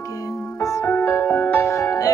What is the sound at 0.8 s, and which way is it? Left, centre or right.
Music, left.